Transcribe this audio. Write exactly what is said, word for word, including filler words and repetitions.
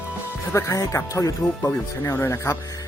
Subscribe ให้กับช่อง YouTube บวิว Channel ด้วยนะครับ